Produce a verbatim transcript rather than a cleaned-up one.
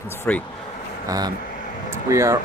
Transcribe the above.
Free. Um, we are.